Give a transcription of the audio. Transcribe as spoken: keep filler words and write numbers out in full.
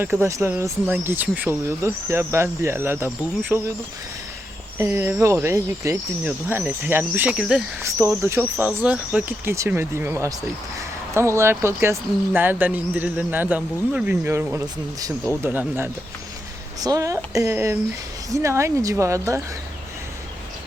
Arkadaşlar arasından geçmiş oluyordu. Ya ben bir yerlerden bulmuş oluyordum. Ee, ve oraya yükleyip dinliyordum. Her neyse, yani bu şekilde store'da çok fazla vakit geçirmediğimi varsayın. Tam olarak podcast nereden indirilir, nereden bulunur bilmiyorum orasının dışında o dönemlerde. Sonra e, yine aynı civarda.